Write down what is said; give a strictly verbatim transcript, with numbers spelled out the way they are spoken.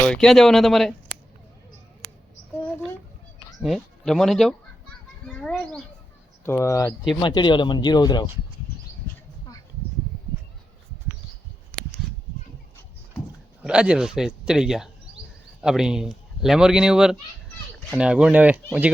હવે ક્યાં જવાના તમારે? હે, રમવા નહીં જાવ? તો આ જીપમાં ચડી એટલે મને જીરો ઉતરાવો. રાજે રસ્તે ચડી ગયા આપણી લેમ્બોર્ગિની ઉપર અને આ ગુણને હવે ઊંચી.